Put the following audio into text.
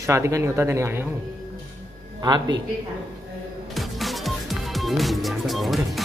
शादी का न्योता देने आया हूँ। आप भी? यहाँ पर और है।